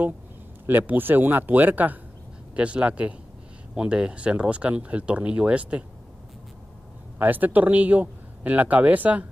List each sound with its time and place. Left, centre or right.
0.7 s speech: right
7.2 s speech: right